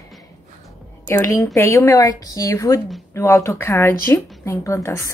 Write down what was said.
Eu limpei o meu arquivo do AutoCAD na implantação.